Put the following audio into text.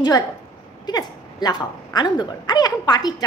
Enjoy করো, ঠিক আছে, লাফাও, আনন্দ করো। আরে এখন পার্টির।